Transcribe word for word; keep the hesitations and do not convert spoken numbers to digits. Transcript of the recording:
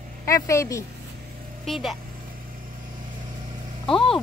Here, baby. Feed it. Oh.